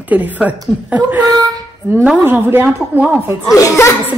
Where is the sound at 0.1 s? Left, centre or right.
Centre.